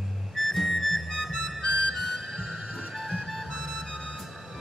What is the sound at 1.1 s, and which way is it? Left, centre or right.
Harmonica, centre.